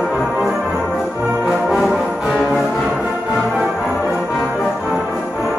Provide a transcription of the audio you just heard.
(no speech)